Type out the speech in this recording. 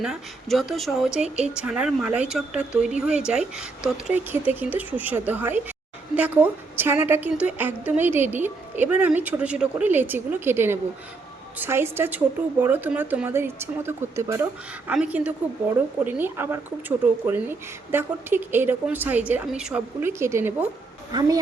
না, যত সহজেই এই ছানার মালাই চপটা তৈরি হয়ে যায় ততটাই খেতে কিন্তু সুস্বাদু হয়। দেখো ছানাটা কিন্তু একদমই রেডি। এবার আমি ছোট ছোট করে লেচিগুলো কেটে নেব। সাইজটা ছোট বড় তোমরা তোমাদের ইচ্ছে মতো করতে পারো। আমি কিন্তু খুব বড় করিনি, আবার খুব ছোটও করিনি। দেখো ঠিক এইরকম সাইজের আমি সবগুলোই কেটে নেব। আমি।